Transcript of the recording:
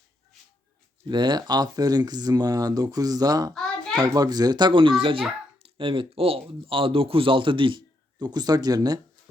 Ve aferin kızıma, 9 da takmak üzere. Tak onu güzelce. Evet. O 9, 6 değil. 9 tak yerine.